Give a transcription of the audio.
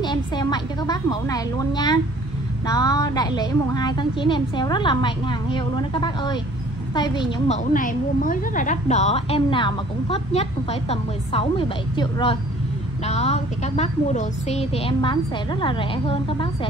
Em sale mạnh cho các bác mẫu này luôn nha. Đó, đại lễ mùng 2 tháng 9 em sale rất là mạnh hàng hiệu luôn đó các bác ơi. Thay vì những mẫu này mua mới rất là đắt đỏ, em nào mà cũng thấp nhất cũng phải tầm 16 17 triệu rồi. Đó, thì các bác mua đồ si thì em bán sẽ rất là rẻ hơn, các bác sẽ.